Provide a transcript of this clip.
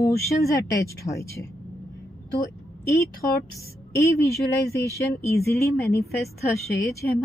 Emotions attached હોય છે, તો એ થોટ્સ, એ visualisation easily manifest થશે જેમાં.